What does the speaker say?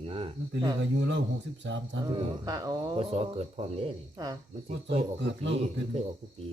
นะ มันเป็นเลขอายุเรา63 36 ค่ะอ๋อ พศเกิดพร้อมเด้นี่ ค่ะ มันสิเคยออกทุกปีมันเคยออกทุกปี